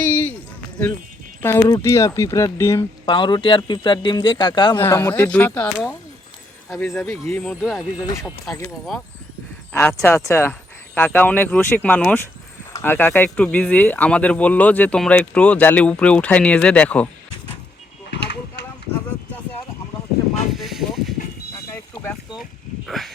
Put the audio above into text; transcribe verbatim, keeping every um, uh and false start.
এই পাউরুটি আর পিঁপড়ার ডিম। পাউরুটি আর পিঁপড়ার ডিম দিয়ে কাকা মোটামুটি দুই হ্যাঁ, এর সাথে আরো হাবি যাবি ঘি মধু হাবি যাবি সব থাকে বাবা। আচ্ছা আচ্ছা, কাকা অনেক রসিক মানুষ। আর কাকা একটু বিজি, আমাদের বললো যে তোমরা একটু জালি উপরে উঠায় নিয়ে যে দেখো। তো আবুল কালাম আজাদ চাচার আমরা হচ্ছে মাছ দেখবো, কাকা একটু ব্যস্ত।